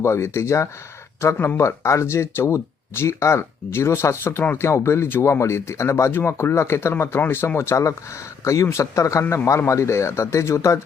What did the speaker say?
દબાવી હતી, જ્યાં truck number RJ 14 GR 0703 ત્યાં ઊભેલી જોવા મળી હતી અને બાજુમાં ખુલ્લા ખેતરમાં ત્રણ ઇસમો ચાલક કયુમ સત્તાર ખાનને માર મારી રહ્યા હતા. તે જોતા જ.